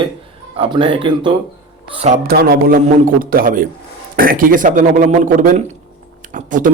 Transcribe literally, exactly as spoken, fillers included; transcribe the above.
আপনাকে কিন্তু সাবধান অবলম্বন করতে হবে। কী কী সাবধান অবলম্বন করবেন? প্রথমে।